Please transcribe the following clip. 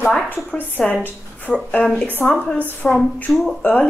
Like to present examples from two early